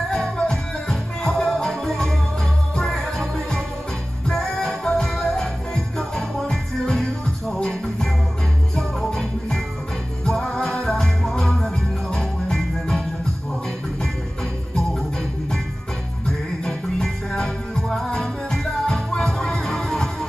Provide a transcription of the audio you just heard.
Never let me go, thrill me, never let me go until you told me what I wanna know, and then just hold me, hold me, make me tell you I'm in love with you.